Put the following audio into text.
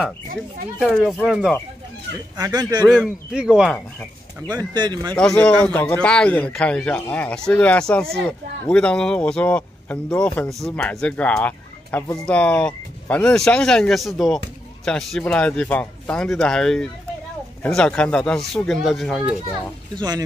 You tell your friend. I don't tell Bring big one. I'm going to tell my 到时候搞个大一点的看一下啊。这个啊，上次无意当中我说很多粉丝买这个啊，还不知道，反正乡下应该是多，像西部那些地方，当地的还很少看到，但是树根倒经常有的啊。 This one.